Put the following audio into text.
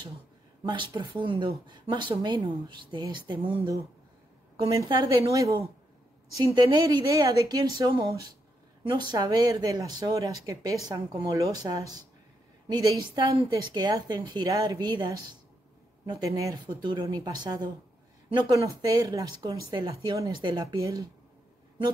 Más profundo, más o menos, de este mundo. Comenzar de nuevo, sin tener idea de quién somos, no saber de las horas que pesan como losas, ni de instantes que hacen girar vidas, no tener futuro ni pasado, no conocer las constelaciones de la piel, no.